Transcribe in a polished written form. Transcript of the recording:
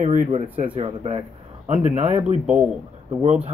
Let me read what it says here on the back. Undeniably bold, the world's